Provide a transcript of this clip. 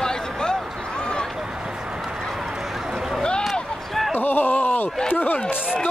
Oh, good.